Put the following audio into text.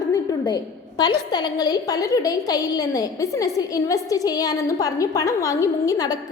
നടന്നിട്ടുണ്ട്. പല സ്ഥലങ്ങളിൽ പലരുടെയും കയ്യിൽ നിന്ന് ബിസിനസ്സിൽ ഇൻവെസ്റ്റ് ചെയ്യാനെന്ന് പറഞ്ഞ് പണം വാങ്ങി മുങ്ങി നടക്കുക.